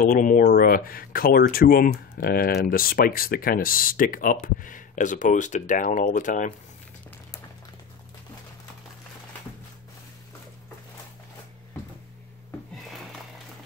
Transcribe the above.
A little more color to them, and the spikes that kind of stick up as opposed to down all the time.